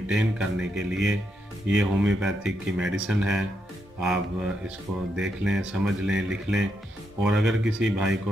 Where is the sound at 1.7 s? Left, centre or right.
Centre.